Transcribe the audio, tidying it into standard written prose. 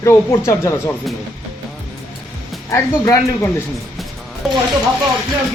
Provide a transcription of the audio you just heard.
এটা ওপোর চার্জার আছে অরিজিনাল, একদম brand new condition. হয়তো ভাববা অরিজিনাল।